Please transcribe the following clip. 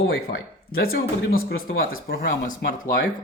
Wi-Fi. Для цього потрібно скористуватись програмою Smart Life.